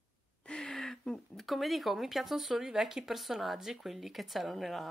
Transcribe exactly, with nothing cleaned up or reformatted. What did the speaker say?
Come dico, mi piacciono solo i vecchi personaggi, quelli che c'erano nella.